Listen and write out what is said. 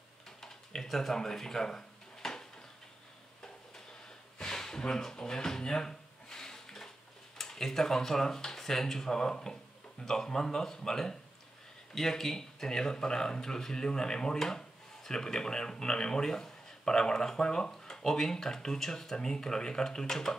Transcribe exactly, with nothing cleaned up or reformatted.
Esta está modificada. Bueno, os voy a enseñar. Esta consola se enchufaba dos mandos, ¿vale? Y aquí tenía para introducirle una memoria, se le podía poner una memoria para guardar juegos, o bien cartuchos también, que lo había cartuchos.